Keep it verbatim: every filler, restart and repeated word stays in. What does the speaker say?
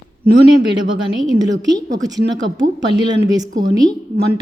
నూనె వేడవగానే ఇందులోకి ఒక చిన్న కప్పు పల్లీలను వేసుకొని మంట.